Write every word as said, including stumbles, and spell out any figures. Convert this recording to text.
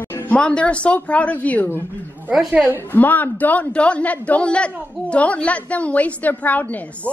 Mom, they're so proud of you. Rochelle. Mom, don't don't let don't let don't let them waste their proudness.